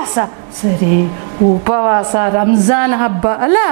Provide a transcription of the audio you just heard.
ಸರಿ, ಉಪವಾಸ, ರಂಜಾನ್ ಹಬ್ಬ ಅಲ್ಲ.